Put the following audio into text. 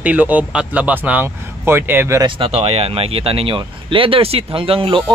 Loob at labas ng Ford Everest na to. Ayan, makikita ninyo. Leather seat hanggang loob.